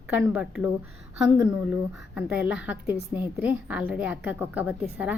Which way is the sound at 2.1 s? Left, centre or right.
Centre.